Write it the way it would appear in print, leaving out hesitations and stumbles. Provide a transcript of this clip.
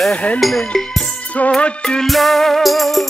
पहले सोच लो।